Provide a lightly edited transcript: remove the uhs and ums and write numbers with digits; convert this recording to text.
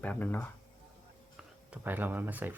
แป๊บหนึ่งเนาะ ต่อไปเรามาใส่